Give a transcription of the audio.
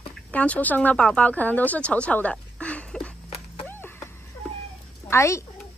刚出生的宝宝可能都是丑丑的。哎。